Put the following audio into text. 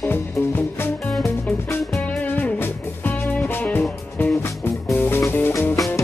(no speech)